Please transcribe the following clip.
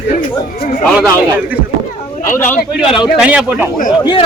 அவ்வளவுதான், அவ்வளவுதான். அவர் போயிடுவார், அவர் தனியா போட்டோம்.